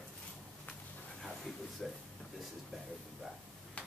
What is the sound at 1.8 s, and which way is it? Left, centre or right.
Speech, centre.